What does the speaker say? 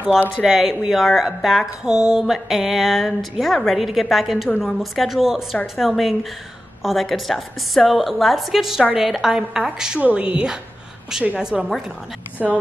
Vlog today. We are back home and yeah, ready to get back into a normal schedule, start filming, all that good stuff. So let's get started. I'll show you guys what I'm working on. So